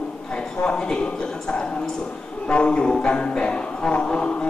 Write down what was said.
ถ่ายทอดให้เด็กเขาเกิดทักษะมากที่สุด เราอยู่กันแบบพ่อลูกแม่